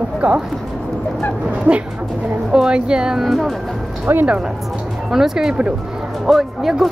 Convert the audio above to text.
Mokka. Og en donut. Og nå skal vi på do. Og vi har gått.